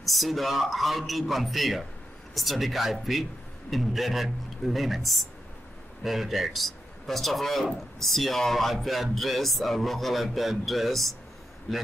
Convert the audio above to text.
See the how to configure static IP in Red Hat Linux. Red Hat 8. First of all, see our IP address, our local IP address. Let